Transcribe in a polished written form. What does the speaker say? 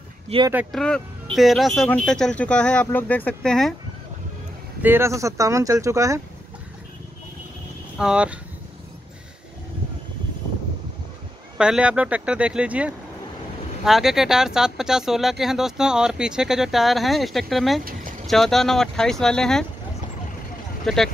ये ट्रैक्टर 1300 घंटे चल चुका है, आप लोग देख सकते हैं 1357 चल चुका है। और पहले आप लोग ट्रैक्टर देख लीजिए। आगे के टायर 7 50 16 के हैं दोस्तों, और पीछे के जो टायर हैं इस ट्रैक्टर में 14 9 28 वाले हैं। तो ट्रैक्टर।